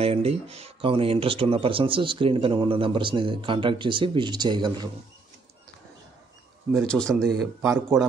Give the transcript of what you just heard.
ఉన్నాయండి. కావున ఇంట్రెస్ట్ ఉన్న పర్సన్స్ స్క్రీన్ పైన ఉన్న నెంబర్స్ని కాంటాక్ట్ చేసి విజిట్ చేయగలరు. మీరు చూస్తుంది పార్క్ కూడా.